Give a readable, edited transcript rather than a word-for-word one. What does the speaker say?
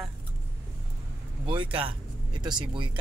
Boyka. Ito si Boyka.